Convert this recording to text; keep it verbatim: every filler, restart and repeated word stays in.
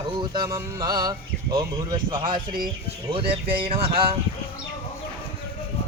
भूतमम्। ॐ भूर्भुवस्वः श्री भूदेव्यै नमः।